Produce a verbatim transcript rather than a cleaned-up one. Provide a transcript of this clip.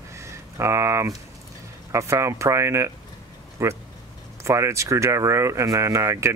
Um, I found prying it with flathead screwdriver out and then uh, getting